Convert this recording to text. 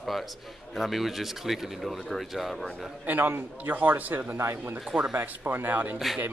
Spots. And I mean, we're just clicking and doing a great job right now. And on your hardest hit of the night, when the quarterback spun out and you gave